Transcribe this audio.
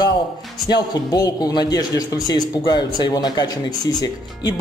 Снял футболку в надежде, что все испугаются его накачанных сисек, и